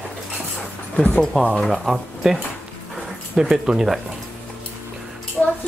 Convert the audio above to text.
で、ソファーがあって、で、ベッド2台。